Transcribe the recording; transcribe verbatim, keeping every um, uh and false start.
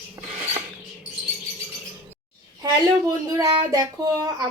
Hello বন্ধুরা, দেখো।